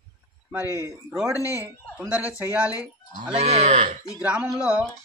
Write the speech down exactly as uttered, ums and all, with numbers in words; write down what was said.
మరి రోడ్ని తొందరగా చేయాలి. అలాగే ఈ గ్రామంలో.